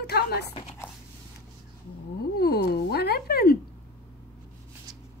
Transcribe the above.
Thomas. Oh, what happened?